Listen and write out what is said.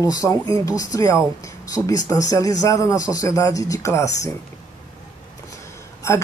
Revolução Industrial, substancializada na sociedade de classe. A